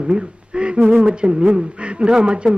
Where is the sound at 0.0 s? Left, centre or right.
Right.